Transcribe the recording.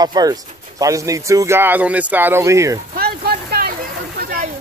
First. So I just need two guys on this side over here.